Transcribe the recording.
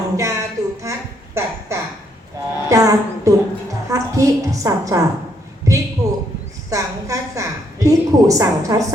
จาตุทัสสัสสะ จาตุททิสัสสะ ภิกขุสังฆัสสะ ภิกขุสังฆัส